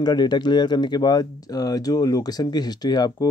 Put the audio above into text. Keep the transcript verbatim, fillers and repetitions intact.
का data clear करने के बाद जो लोकेशन की हिस्ट्री है आपको।